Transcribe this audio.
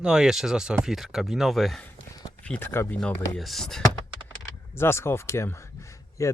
No i jeszcze został filtr kabinowy. Filtr kabinowy jest za schowkiem.